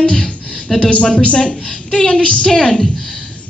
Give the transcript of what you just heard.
That those 1%, they understand.